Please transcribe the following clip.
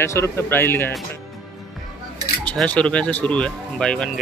600 रुपये प्राइस लिखा है, 600 रुपये से शुरू है बाई वन।